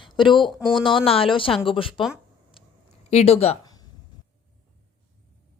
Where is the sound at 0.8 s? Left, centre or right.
Left.